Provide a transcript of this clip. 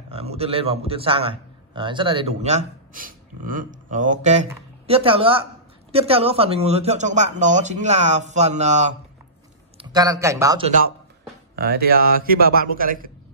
Đấy, mũi tên lên và mũi tên sang này. Đấy, rất là đầy đủ nhá. Ok. Tiếp theo nữa phần mình muốn giới thiệu cho các bạn đó chính là phần cài đặt cảnh báo chuyển động. Đấy, thì khi mà bạn muốn cài đặt.